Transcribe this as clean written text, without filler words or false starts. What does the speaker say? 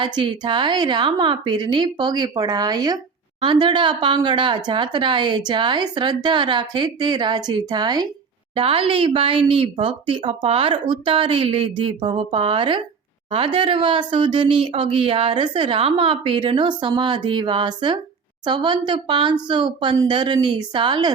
રાજી થાય, રામા પીરની પગે પડાય. આંધળા પાંગળા જાત્રાએ જાય, શ્રદ્ધા રાખે તે રાજી થાય. ડાલીબાઈની ભક્તિ અપાર, ઉતારી લીધી ભવપાર. ભાદરવા સુદની અગિયારસ, રામા પીરનો સમાધિવાસ. સંવત 515ની સાલ.